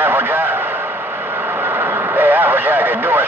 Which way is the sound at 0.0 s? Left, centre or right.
Right.